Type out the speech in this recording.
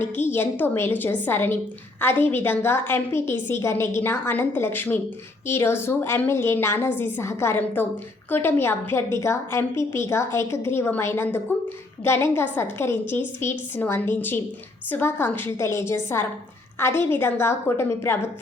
ఎంతో మేలు చేశారని, అదేవిధంగా ఎంపీటీసీగా నెగ్గిన అనంతలక్ష్మి ఈరోజు ఎమ్మెల్యే నానాజీ సహకారంతో కూటమి అభ్యర్థిగా ఎంపీపీగా ఏకగ్రీవమైనందుకు ఘనంగా సత్కరించి స్వీట్స్ను అందించి శుభాకాంక్షలు తెలియజేశారు. అదేవిధంగా కూటమి ప్రభుత్వం.